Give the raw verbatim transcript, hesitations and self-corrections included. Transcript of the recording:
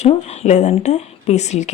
లేదంటే పీసులకి.